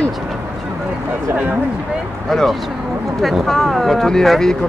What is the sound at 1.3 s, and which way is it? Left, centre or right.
Speech, right.